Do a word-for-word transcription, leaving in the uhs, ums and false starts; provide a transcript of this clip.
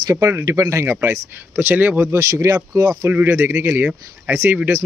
इसके ऊपर डिपेंड रहेगा प्राइस। तो चलिए, बहुत बहुत शुक्रिया आपको फुल वीडियो देखने के लिए। ऐसे ही वीडियोस।